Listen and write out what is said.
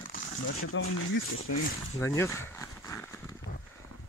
Вообще там не близко стоим. Да нет.